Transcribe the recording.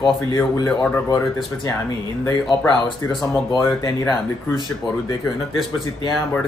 Coffee लियो, उसले order गर्यो। त्यसपछि हामी हिँड्दै अपरा हाउसतिरसम्म गयो। त्यहाँनिर हामीले क्रुज सिपहरू देख्यो, होइन। त्यसपछि त्यहाँबाट।